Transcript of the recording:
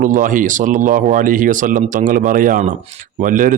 റസൂലുള്ളാഹി സ്വല്ലല്ലാഹു അലൈഹി വസല്ലം തങ്ങൾ പറയാണ്, വല്ലൊരു.